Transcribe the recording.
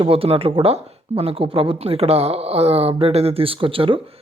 కూడా మనకు ప్రభుత్వం ఇక్కడ అప్డేట్ అయితే తీసుకొచ్చారు.